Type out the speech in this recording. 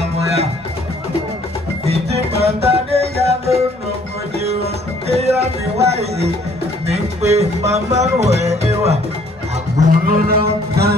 Ìdí màtá dé yá ló nà mọ́jẹ́ wa, éyá mi wáyé mi pé màmá rẹ̀ ẹ wà àgbọ̀nù náà.